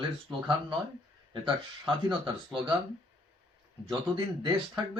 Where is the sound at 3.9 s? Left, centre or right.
Centre.